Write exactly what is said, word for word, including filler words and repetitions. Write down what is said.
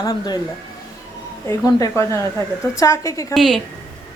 আলহামদুলিল্লাহ। এই ঘন্টায় কয়জনের থাকে? তো চা কে কে খায়?